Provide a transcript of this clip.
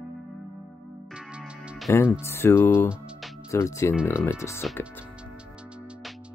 And two 13mm socket.